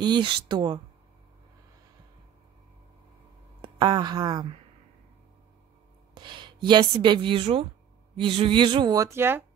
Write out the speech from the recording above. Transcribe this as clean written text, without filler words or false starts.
И что? Ага. Я себя вижу. Вижу, вижу, вот я.